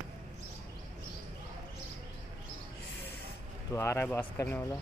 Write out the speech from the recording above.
तो आ रहा है बास करने वाला।